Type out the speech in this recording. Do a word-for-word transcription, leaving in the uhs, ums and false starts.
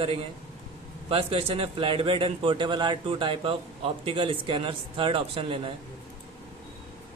करेंगे। First question है flat bed and portable are two type of optical scanners, third option लेना है।